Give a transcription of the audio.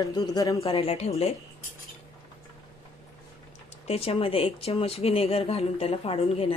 दूध गरम करायला ठेवले, त्याच्यामध्ये 1 चमच विनेगर घालून त्याला फाडून घेणार.